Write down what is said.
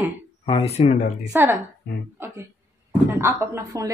हाँ, इसी में डाल दीजिए। सारा। ओके, आप अपना फोन।